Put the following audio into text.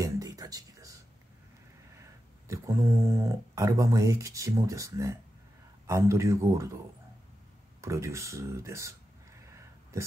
んでいた時期です。で、このアルバム「英吉」もですね、アンドリュー・ゴールドプロデュースです。で、